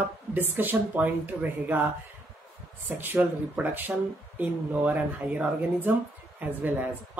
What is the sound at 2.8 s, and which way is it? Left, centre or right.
Speech, right.